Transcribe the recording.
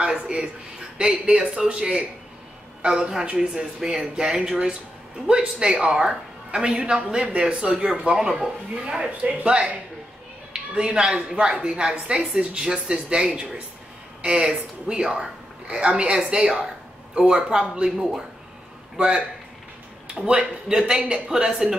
Is they associate other countries as being dangerous, which they are. I mean, you don't live there, so you're vulnerable. The United States is But dangerous. The United States is just as dangerous as we are. I mean, as they are, or probably more. But what the thing that put us in the